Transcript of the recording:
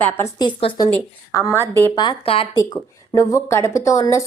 Papers తీసుకొస్తుంది. అమ్మ దీప, కార్తీక్, నువ్వు కడుపుతో ఉన్న